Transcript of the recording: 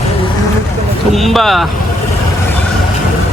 ತುಂಬ.